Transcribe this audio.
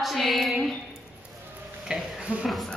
Watching. Okay.